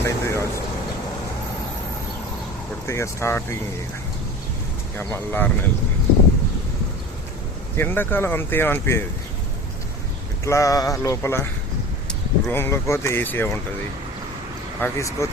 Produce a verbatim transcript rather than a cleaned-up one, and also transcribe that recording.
అవుతుంది కావచ్చు. కొడితే ఇక స్టార్టింగ్ ఇక ఇక మళ్ళీ ఆరు నెలలు. ఎండాకాలం అంతేం అనిపించేది. ఇట్లా లోపల రూమ్లోకి పోతే ఏసీ ఉంటుంది, ఆఫీస్కి పోతే.